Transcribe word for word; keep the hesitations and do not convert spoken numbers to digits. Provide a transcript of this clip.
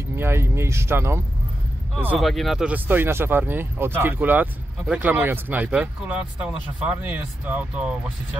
Miejszczanom. No. Z uwagi na to, że stoi na szafarni od Tak. kilku lat, Od kilku lat, reklamując knajpę. Od kilku lat stał na szafarni, jest to auto właściciela.